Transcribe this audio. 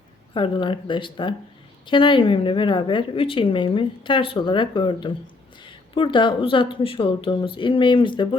Pardon arkadaşlar. Kenar ilmeğimle beraber 3 ilmeğimi ters olarak ördüm. Burada uzatmış olduğumuz ilmeğimiz de bu.